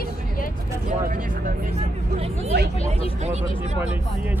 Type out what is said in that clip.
Может не полететь.